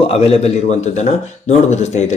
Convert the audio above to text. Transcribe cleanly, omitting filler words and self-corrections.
Available ಇರುವಂತದ್ದನ್ನ ನೋಡಬಹುದು ಸ್ನೇಹಿತರೆ.